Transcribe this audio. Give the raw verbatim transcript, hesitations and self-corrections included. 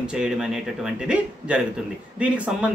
చేయడం అనేటటువంటిది జరుగుతుంది. దీనికి సంబంధించి.